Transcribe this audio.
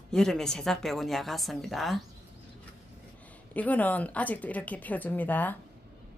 여름에 세작 베고니아 같습니다. 이거는 아직도 이렇게 펴줍니다.